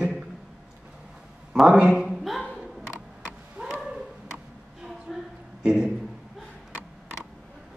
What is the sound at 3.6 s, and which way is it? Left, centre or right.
Bow-wow, right.